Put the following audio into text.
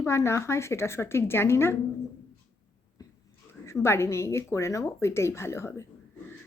বা না হয় সেটা সঠিক জানি না, বাড়ি নিয়ে গিয়ে করে নেবো, ওইটাই ভালো হবে।